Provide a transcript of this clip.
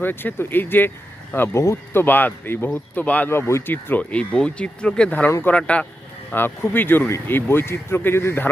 হয়েছে। তো এই যে বহুত্ববাদ, এই বহুত্ববাদ বা বৈচিত্র্য, এই বৈচিত্র্যকে ধারণ করাটা খুবই জরুরি। এই বৈচিত্র্যকে যদি ধারণ